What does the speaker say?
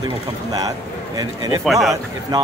Will come from that. And if not,